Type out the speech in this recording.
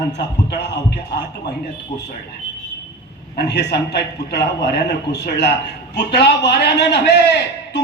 पुतळा अवघ्या 8 महिन्यात कोसळला आणि हे सांगतायत पुतळा वाऱ्यानं कोसळला. पुतळा वाऱ्यानं नव्हे.